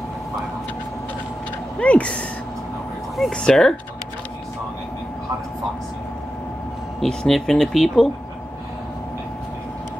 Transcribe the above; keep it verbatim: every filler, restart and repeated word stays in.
Thanks. Thanks, sir. You sniffing the people?